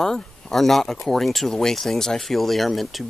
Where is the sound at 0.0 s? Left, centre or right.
Centre.